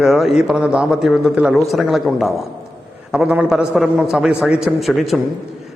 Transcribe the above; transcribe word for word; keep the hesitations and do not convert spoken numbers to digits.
ഈ പറഞ്ഞ ദാമ്പത്യ ബന്ധത്തിൽ അലോസരങ്ങളൊക്കെ ഉണ്ടാവാം. അപ്പം നമ്മൾ പരസ്പരം സഭ സഹിച്ചും ക്ഷമിച്ചും.